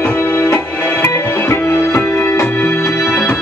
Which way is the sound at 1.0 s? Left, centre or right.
Left.